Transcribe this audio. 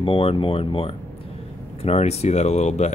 More and more and more. You can already see that a little bit.